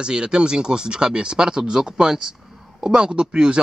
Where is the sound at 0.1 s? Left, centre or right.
Right.